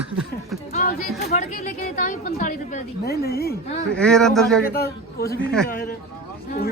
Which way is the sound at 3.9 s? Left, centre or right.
Centre.